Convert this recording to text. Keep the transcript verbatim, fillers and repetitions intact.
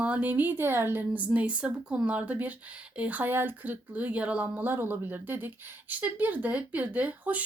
Manevi değerleriniz neyse bu konularda bir e, hayal kırıklığı, yaralanmalar olabilir dedik. İşte bir de bir de hoş.